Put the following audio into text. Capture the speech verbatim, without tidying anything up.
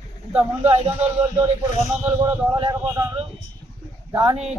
ఇంతకుముందు ఐదు వందలు తోలుతోడు ఇప్పుడు రెండు వందలు కూడా తోలలేకపోతున్నారు. దాని.